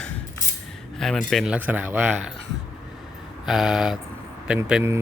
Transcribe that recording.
ให้มันเป็นลักษณะว่า เป็น